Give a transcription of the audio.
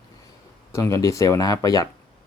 เครื่องยนต์ดีเซลนะฮะประหยัด